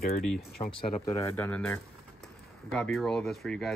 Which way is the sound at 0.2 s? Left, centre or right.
Centre.